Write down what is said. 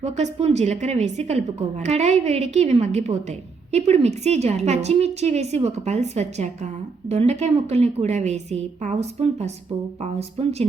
1 spoon జీలకర్ర వేసి కలుపుకోవాలి. కడాయి వేడికి ఇవి మగ్గిపోతాయి. ఇప్పుడు మిక్సీ జార్లో పచ్చిమిర్చి వేసి ఒక పల్స్ వచ్చాక దొండకాయ ముక్కల్ని కూడా వేసి పావు స్పూన్ పసుపు, పావు స్పూన్.